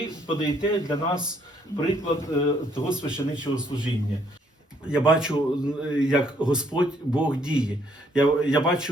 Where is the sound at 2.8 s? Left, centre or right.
Centre.